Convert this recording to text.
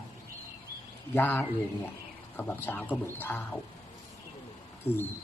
หญ้าเองเนี่ยสำหรับช้างก็เหมือนข้าว คือ